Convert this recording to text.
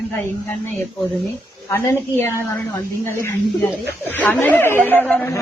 எங்க அண்ணன் எப்போதுமே அண்ணனுக்கு ஏனாதானு வந்தீங்களே வந்தீங்களே, அண்ணனுக்கு ஏனாதானு.